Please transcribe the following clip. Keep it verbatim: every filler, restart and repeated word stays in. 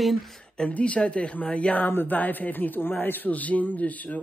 En die zei tegen mij, ja, mijn wijf heeft niet onwijs veel zin, dus uh,